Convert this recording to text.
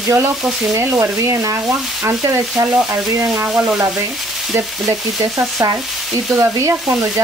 Yo lo cociné, lo herví en agua. Antes de echarlo a hervir en agua, lo lavé, le quité esa sal y todavía cuando ya